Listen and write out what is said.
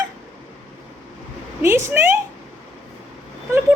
নিস নি? তাহলে।